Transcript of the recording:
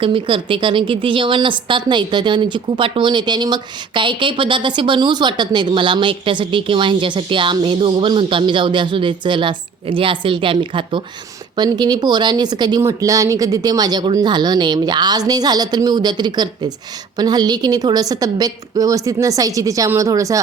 कमी करते, कारण की ती जेव्हा नसतात नाही तर तेव्हा त्यांची खूप आठवण येते आणि मग काही काही पदार्थ असे बनवूच वाटत नाहीत मला. मग एकट्यासाठी किंवा ह्यांच्यासाठी आम्ही दोघं पण म्हणतो आम्ही, जाऊ दे, असू दे, चल, जे असेल ते आम्ही खातो. पण की नाही पोरांनी असं कधी म्हटलं आणि कधी ते माझ्याकडून झालं नाही. म्हणजे आज नाही झालं तर मी उद्या तरी करतेच. पण हल्ली की नाही थोडंसं तब्येत व्यवस्थित नसायची, त्याच्यामुळं थोडंसं.